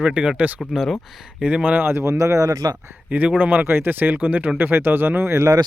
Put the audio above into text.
పెట్టి కట్టేసుకుంటున్నారు. ఇది మన అది 100 గజాలు అట్లా. ఇది కూడా మనకు అయితే సేల్కి ఉంది. 25,000 LRS.